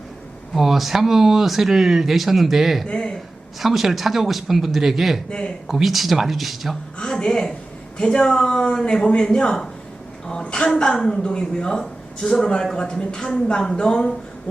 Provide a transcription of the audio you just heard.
사무실을 내셨는데 네. 사무실을 찾아오고 싶은 분들에게 네. 그 위치 좀 알려주시죠. 아, 네. 대전에 보면요. 탄방동이고요. 주소로 말할 것 같으면 탄방동.